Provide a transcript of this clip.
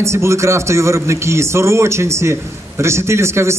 Були крафтові виробники, Сорочинці, Решетилівська.